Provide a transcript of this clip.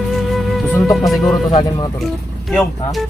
Susuntok pa siguro to sa akin mga tol. Yung, Ha?